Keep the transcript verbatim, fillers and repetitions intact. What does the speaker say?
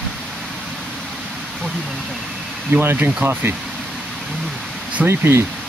Coffee. You want to drink coffee? Sleepy.